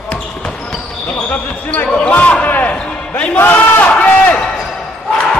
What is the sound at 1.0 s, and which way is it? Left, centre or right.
Basketball bounce, left.